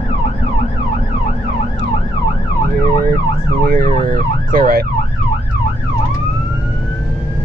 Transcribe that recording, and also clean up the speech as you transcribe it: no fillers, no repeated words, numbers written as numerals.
You're clear right.